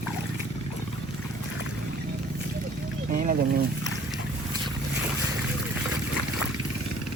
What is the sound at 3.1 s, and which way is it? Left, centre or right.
Speech, right.